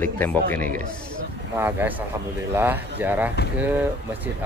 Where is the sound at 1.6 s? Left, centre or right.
Centre.